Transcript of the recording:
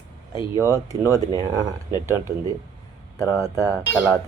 అయ్యో తినవదినే అన్నట్టు అంటుంది. తర్వాత కళావతి.